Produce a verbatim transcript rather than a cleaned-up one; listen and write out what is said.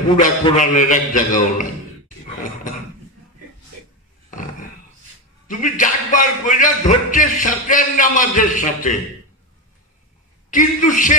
পুরা কোরআনের এক জায়গাও নাই। তুমি জাগবার কইরা ধৈর্যের সাথে নামাজের সাথে, কিন্তু সে।